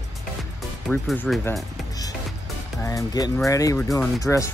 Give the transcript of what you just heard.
Reaper's Revenge. I am getting ready. We're doing dress